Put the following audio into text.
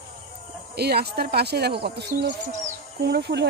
এই রাস্তার পাশে দেখো কত সুন্দর কুমড়ো ফুল।